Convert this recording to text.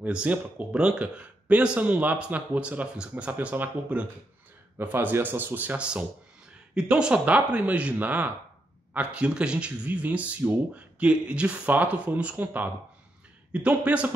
Um exemplo, a cor branca, pensa num lápis na cor de serafim. Você começar a pensar na cor branca, vai fazer essa associação. Então só dá para imaginar aquilo que a gente vivenciou, que de fato foi nos contado. Então pensa.